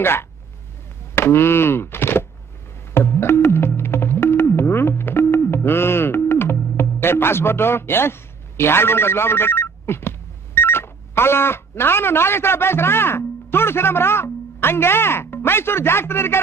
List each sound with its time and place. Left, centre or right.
0.0 s speech: left
2.9 s music: left